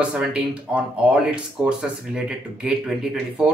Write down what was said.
17th on all its courses related to GATE 2024.